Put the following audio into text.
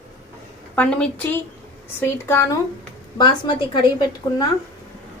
పండుమిర్చి, sweet కార్ను, basmati కడిగి పెట్టుకున్న.